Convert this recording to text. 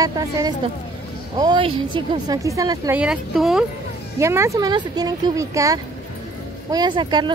Hacer esto. Uy, chicos, aquí están las playeras Tun. Ya más o menos se tienen que ubicar. Voy a sacar los